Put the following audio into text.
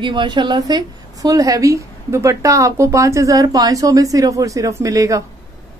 माशाल्लाह से full heavy दुपट्टा आपको 5500 में सिर्फ और सिर्फ मिलेगा।